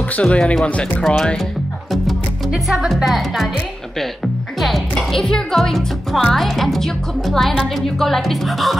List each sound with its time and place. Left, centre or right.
0.1 s speech: centre
1.0 s speech: centre
2.5 s speech: centre
4.6 s music: centre
5.1 s speech: centre